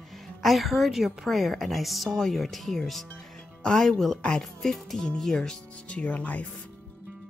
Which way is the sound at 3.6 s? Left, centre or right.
Centre.